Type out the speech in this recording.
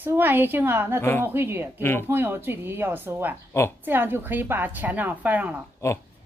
15万也行啊，那等我回去给我朋友最低要15万。哦，这样就可以把欠账还上了。哦。